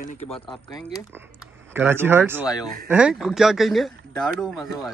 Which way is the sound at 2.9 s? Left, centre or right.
Centre.